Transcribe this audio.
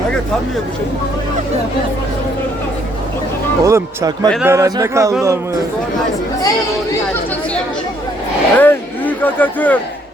Aga tam niye bu şey? Oğlum çakmak Beren'de kaldı ama. Ey büyük Atatürk! Hey büyük Atatürk!